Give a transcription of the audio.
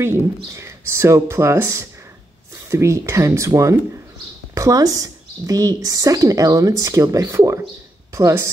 3. So plus 3 times 1, plus the second element scaled by 4, plus